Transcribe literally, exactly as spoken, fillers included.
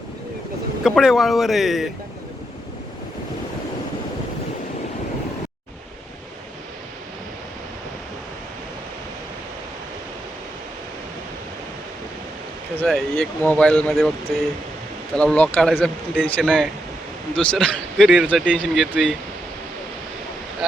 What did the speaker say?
कपडे वाळवर आहे. कसं आहे, एक मोबाईलमध्ये बघतोय, त्याला ब्लॉग काढायचं टेन्शन आहे, दुसरं करिअरचं टेन्शन घेतोय.